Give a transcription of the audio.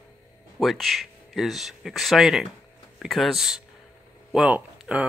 Which is exciting because, well,